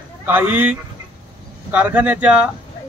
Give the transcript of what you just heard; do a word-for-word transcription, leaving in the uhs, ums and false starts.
काही कारखान्याच्या.